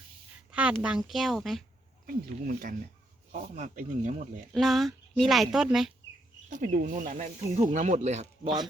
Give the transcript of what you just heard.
ธาตุบางแก้วไหม ไม่รู้เหมือนกันเนี่ยเพราะออกมาเป็นอย่างเงี้ยหมดเลยอะ เหรอ มีหลายต้นไหม ต้องไปดูนู่นนะนั่นถุงๆนะหมดเลยครับบอล